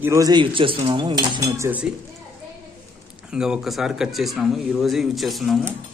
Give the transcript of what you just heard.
ఈ రోజే యూజ్ చేస్తున్నాము ఈ మిషన్ వచ్చేసి. ఇంకా ఒక్కసారి కట్ చేసినాము, ఈ రోజే యూజ్ చేస్తున్నాము.